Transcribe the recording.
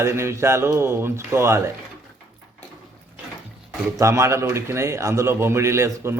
10 నిమిషాలు ఉంచుకోవాలి. ఇప్పుడు టమాటాలు ఉడికినాయి, అందులో బొమ్మిడీలు వేసుకున్నాం.